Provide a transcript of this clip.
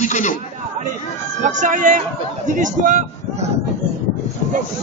Nicono. Allez, marche arrière, dirige-toi.